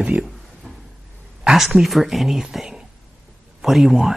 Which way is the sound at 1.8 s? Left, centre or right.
Centre.